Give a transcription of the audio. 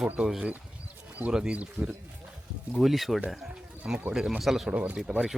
Photos ಪೂರ ದೀದುಪ್ಪೆರ್. ಗೋಲಿ soda ನಮ್ಮ ಕೊಡೆ ಮಸಾಲ ಸೋಡ ಬರ್ತಿತ್ತು ಬಾರಿ.